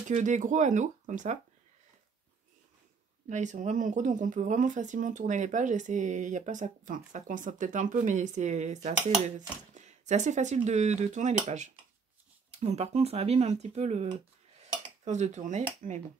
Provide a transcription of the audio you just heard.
Que des gros anneaux, comme ça. Là, ils sont vraiment gros, donc on peut vraiment facilement tourner les pages. Et c'est, il y a pas ça, enfin, ça coince peut-être un peu, mais c'est assez facile de tourner les pages. Bon, par contre, ça abîme un petit peu le force de tourner, mais bon.